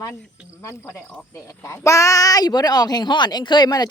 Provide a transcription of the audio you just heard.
มันบ่ได้ออกแดดได้ ป้าย บ่ได้ออกแห่งฮ้อน เอ็งเคยมาแล้ว